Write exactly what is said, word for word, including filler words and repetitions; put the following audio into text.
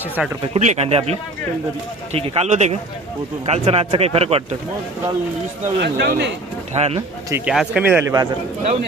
साठ रुपये. कुठले कांदे आपले? ठीक आहे. काल होते का? कालचं ना आजचा काही फरक वाटतो? हा ना, ठीक आहे. आज कमी झाले बाजार.